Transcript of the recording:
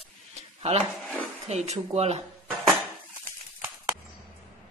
好了，可以出锅了。